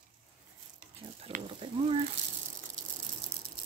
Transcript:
I'll put a little bit more.